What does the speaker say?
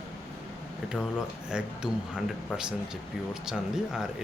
এটা হলো একদম 100% যে পিওর চান্দি। আর।